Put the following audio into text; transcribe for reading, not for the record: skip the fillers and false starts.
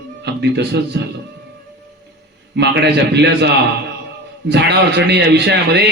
अगदी तसंच झालं. माकडाच्या पिल्ल्याचा झाडावर चढणे या विषयामध्ये.